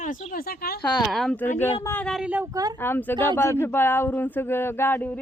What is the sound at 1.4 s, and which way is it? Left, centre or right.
Speech, left.